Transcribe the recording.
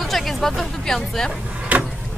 Kurczak jest bardzo chrupiący.